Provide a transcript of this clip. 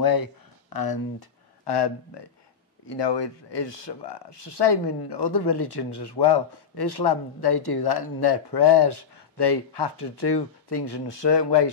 Way. And you know, it's the same in other religions as well. Islam, they do that in their prayers. They have to do things in a certain way.